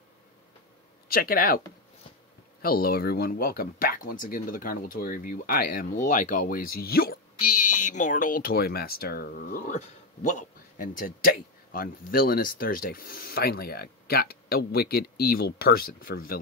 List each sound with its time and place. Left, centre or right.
1.0 s speech: left
2.6 s speech: left